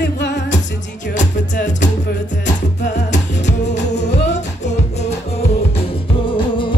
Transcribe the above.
Les bras, se dit que peut-être ou peut-être pas. Oh, oh, oh, oh, oh, oh.